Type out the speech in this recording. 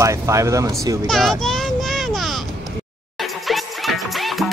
Buy 5 of them and see what we got.